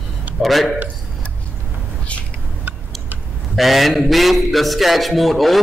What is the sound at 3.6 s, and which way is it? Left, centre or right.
Speech, centre.